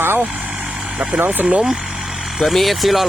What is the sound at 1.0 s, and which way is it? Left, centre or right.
Speech, right.